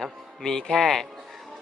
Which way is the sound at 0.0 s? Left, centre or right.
Centre.